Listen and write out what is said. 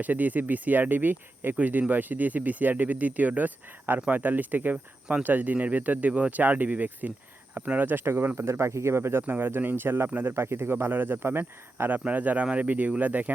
বয়সে দিয়েছি বিসিআরডিবি, 21 দিন বয়সে দিয়েছি বিসিআরডিবি দ্বিতীয় ডোজ, আর 45 থেকে 50 দিনের ভেতর দেবো হচ্ছে আরডিবি ভ্যাকসিন। আপনারা চেষ্টা করবেন আপনাদের পাখিকে এভাবে যত্ন করার জন্য, ইনশাল্লাহ আপনাদের পাখি থেকেও ভালো রেজাল্ট পাবেন। আর আপনারা যারা আমার এই ভিডিওগুলো দেখেন।